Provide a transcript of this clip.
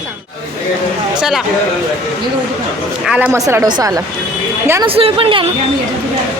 चला, आला मसाला डोसा आला. घ्या ना, तुम्ही पण घ्या ना.